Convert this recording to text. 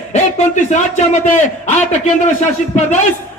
29 राज्यामध्ये 8 केंद्रशासित प्रदेश.